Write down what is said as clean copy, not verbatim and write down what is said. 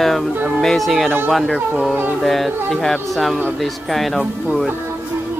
Amazing and wonderful that they have some of this kind of food.